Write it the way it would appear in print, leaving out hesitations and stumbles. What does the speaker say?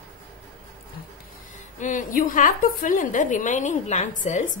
You have to fill in the remaining blank cells.